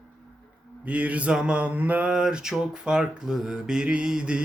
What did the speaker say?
Bir zamanlar çok farklı biriydi.